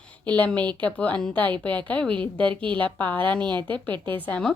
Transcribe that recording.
ఇలా మేకప్ అంతా అయిపోయాక వీళ్ళిద్దరికి ఇలా పారాని అయితే పెట్టేశాము.